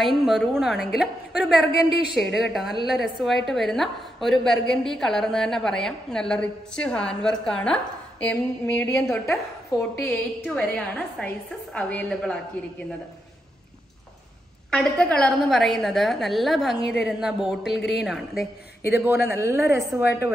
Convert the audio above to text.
Wine maroon ആണെങ്കിലും ഒരു burgundy shade കേട്ടോ. നല്ല രസമായിട്ട് വരുന്ന ഒരു ബെർഗൻഡി കളർ എന്ന് തന്നെ പറയാം. നല്ല റിച്ച് ഹാൻഡ് വർക്കാണ്. മീഡിയം തൊട്ട് 48 വരെയാണ് സൈസസ് അവൈലബിൾ ആക്കിയിരിക്കുന്നത്. അടുത്ത കളർ എന്ന് പറയുന്നത് നല്ല ഭംഗി തരുന്ന ബോട്ടിൽ ഗ്രീൻ ആണ്. ദേ ഇതുപോലെ നല്ല രസമായിട്ട്.